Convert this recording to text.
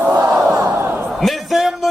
Неземну.